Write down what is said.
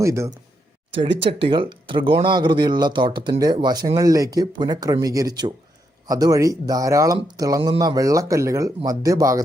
ഇത്. ചെടിച്ചട്ടികൾ ത്രികോണാകൃതിയിലുള്ള തോട്ടത്തിന്റെ വശങ്ങളിലേക്ക് പുനഃക്രമീകരിച്ചു. അതുവഴി ധാരാളം തിളങ്ങുന്ന വെള്ളക്കല്ലുകൾ മധ്യഭാഗത്ത്.